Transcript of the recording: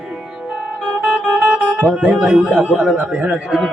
પણ થઈ મારી ઊંચા કોટલાના બેહણાની.